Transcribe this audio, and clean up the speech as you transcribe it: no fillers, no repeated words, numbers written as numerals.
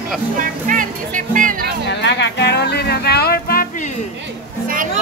Michoacán, dice Pedro. La Carolina está hoy, papi. Salud.